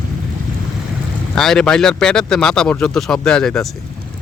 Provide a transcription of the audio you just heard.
আরে বাইলার পেটেতে মাথা পর্যন্ত সব দেওয়া যাইতাছে।